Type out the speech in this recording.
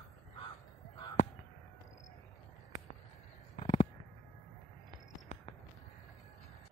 (no speech)